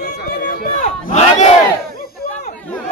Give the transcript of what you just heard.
Mabe.